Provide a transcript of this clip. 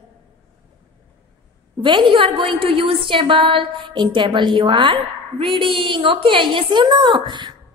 When you are going to use table? In table you are reading. Okay, yes or no?